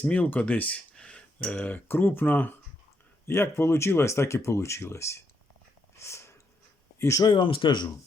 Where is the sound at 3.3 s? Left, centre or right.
Left.